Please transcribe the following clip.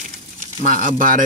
My Ibotta